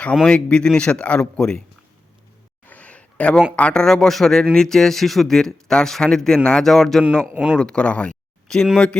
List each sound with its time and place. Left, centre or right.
0.3 s speech: left
2.6 s a sound: left
3.5 s speech: left
3.8 s speech: centre